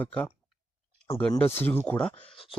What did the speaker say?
ಗಂಡಸರಿಗೂ ಕೂಡ.